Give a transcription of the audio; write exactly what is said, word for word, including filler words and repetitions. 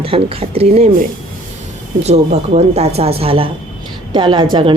खात्रीने मिळेल. जो भगवंताचा झाला त्याला जगण्या.